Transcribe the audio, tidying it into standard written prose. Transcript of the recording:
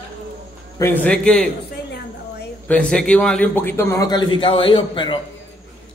Pensé que iban a salir un poquito mejor calificados ellos, pero.